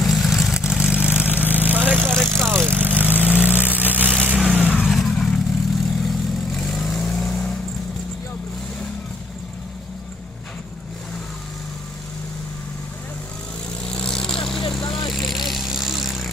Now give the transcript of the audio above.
Ale korek cały.